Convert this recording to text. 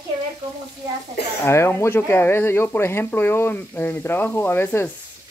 Hay que ver cómo se hace para Veo mucho que a veces yo, por ejemplo, yo en mi trabajo a veces.